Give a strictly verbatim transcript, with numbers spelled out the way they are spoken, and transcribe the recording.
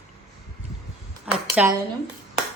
അച്ചായനും.